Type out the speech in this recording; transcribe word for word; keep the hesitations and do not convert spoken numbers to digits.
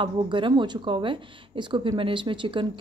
अब वो गर्म हो चुका हुआ है। इसको फिर मैंने इसमें चिकन।